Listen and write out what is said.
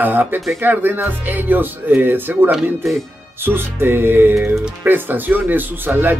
A Pepe Cárdenas, ellos seguramente sus prestaciones, su salario.